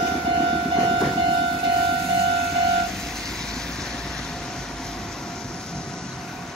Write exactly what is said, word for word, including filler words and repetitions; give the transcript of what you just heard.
(no speech)